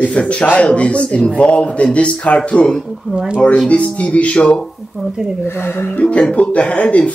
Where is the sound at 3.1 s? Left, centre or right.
Centre.